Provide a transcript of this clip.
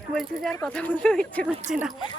বলছে যে আর কথা বলতে ইচ্ছে করছে না।